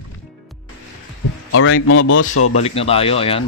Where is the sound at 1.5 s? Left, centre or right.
Left.